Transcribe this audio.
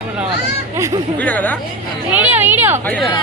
Video కదా? Video video.